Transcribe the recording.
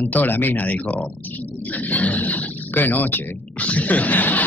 La mina, dijo, qué noche.